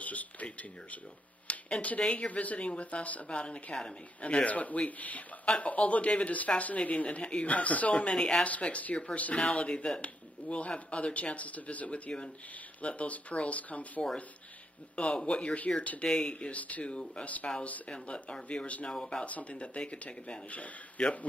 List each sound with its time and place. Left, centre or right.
0.0 s a sound: left
2.0 s speech: left
3.3 s speech: left
7.9 s speech: left
8.5 s speech: left
15.0 s speech: left
16.0 s speech: left
16.3 s speech: left
17.8 s speech: left
18.9 s speech: centre
19.2 s speech: left